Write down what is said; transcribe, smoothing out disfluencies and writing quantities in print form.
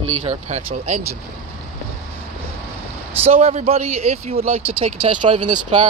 Litre petrol engine. So everybody, if you would like to take a test drive in this car,